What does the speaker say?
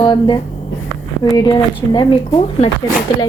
బాగుందా వీడియో? నచ్చిందా మీకు? నచ్చేటైతే లైక్.